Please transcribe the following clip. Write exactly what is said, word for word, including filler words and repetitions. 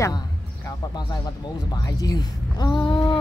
កាលគាត់បានខ្សែក្រវាត់ដំបូងសប្បាយជាង អូ។